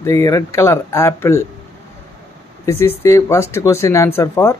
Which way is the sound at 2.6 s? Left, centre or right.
Centre.